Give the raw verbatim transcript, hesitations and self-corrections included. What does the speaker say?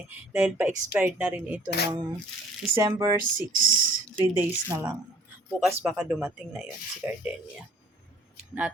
Dahil pa-expired na rin ito ng December six, three days na lang. Bukas baka dumating na yon si Gardenia.